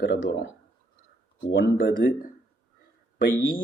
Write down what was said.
தூரம் 9. இப்போ இ.